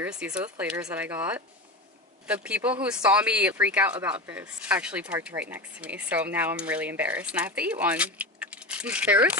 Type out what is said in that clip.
These are the flavors that I got. The people who saw me freak out about this actually parked right next to me, so now I'm really embarrassed and I have to eat one. There was